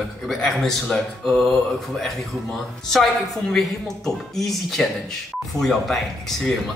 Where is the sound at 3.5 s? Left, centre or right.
Centre.